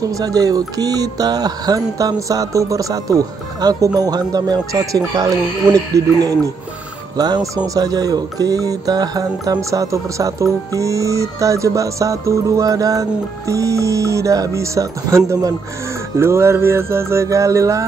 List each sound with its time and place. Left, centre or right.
0.0 s music: right
7.2 s music: right
13.5 s speech: right